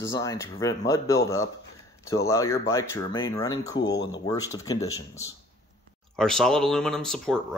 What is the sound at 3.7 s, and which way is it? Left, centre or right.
Speech, left.